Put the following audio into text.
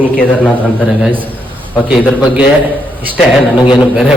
ಕೇದಾರ್ನಾಥ್ ಅಂತಾರೆ guys. Okay, ಇದ್ರ ಬಗ್ಗೆ ಇಷ್ಟೇ, ನನಗೇನು ಬೇರೆ.